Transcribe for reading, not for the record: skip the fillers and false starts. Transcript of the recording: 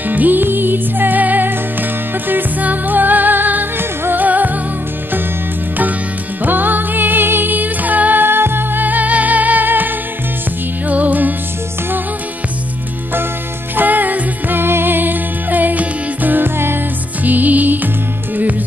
He needs her, but there's someone at home. The ball game's all over. She knows she's lost as the band plays the last cheers.